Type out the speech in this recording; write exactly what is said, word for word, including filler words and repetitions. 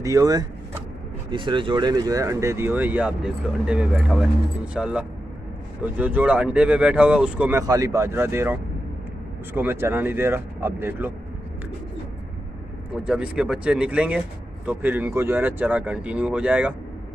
दिए हुए हैं। तीसरे जोड़े ने जो है अंडे दिए हुए हैं, ये आप देख लो, अंडे पे बैठा हुआ है इंशाल्लाह। तो जो जोड़ा अंडे पे बैठा हुआ है उसको मैं खाली बाजरा दे रहा हूँ, उसको मैं चना नहीं दे रहा, आप देख लो। और जब इसके बच्चे निकलेंगे तो फिर इनको जो है ना चना कंटिन्यू हो जाएगा।